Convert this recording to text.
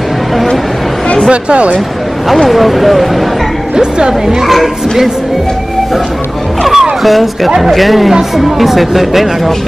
What color? I want rose gold. This stuff in here is expensive. Cuz got them games. He said that they not gonna.